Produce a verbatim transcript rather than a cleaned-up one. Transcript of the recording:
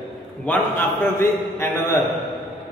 One after the another.